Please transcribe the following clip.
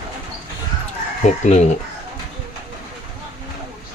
61